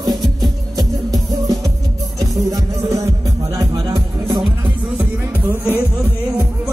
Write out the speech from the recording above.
สู้ได้ไหมสู้ได้ไหม พอได้พอได้ สองคณะนี้สูสีไหม สูสีสูสี